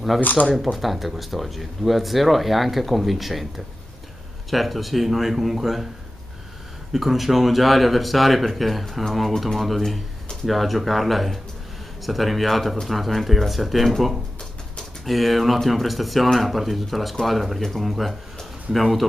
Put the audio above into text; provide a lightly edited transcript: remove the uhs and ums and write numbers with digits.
Una vittoria importante quest'oggi, 2-0 e anche convincente. Certo, sì, noi comunque li conoscevamo già gli avversari perché avevamo avuto modo di già giocarla e è stata rinviata fortunatamente grazie al tempo. E un'ottima prestazione da parte di tutta la squadra perché comunque abbiamo avuto